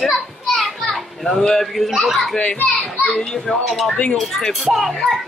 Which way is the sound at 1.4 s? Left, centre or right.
Centre.